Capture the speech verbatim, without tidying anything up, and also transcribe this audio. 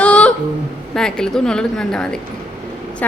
ബാക്കിൽ തുണികൾ എടുക്കണുണ്ടാ മതി.